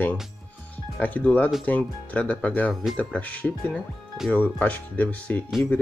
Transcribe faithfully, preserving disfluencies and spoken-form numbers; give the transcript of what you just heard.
Aqui do lado tem a entrada para gaveta para chip, né? Eu acho que deve ser híbrida.